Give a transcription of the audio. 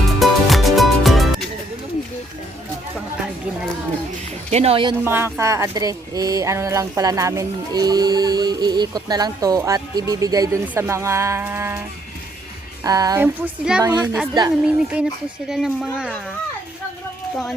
Pang-aginaldo. Yun o, yun mga ka-adre, eh, ano na lang pala namin, iikot na lang to at ibibigay dun sa mga Ayun po sila mga mangingisda. kaadre, namimigay na po sila ng mga pang.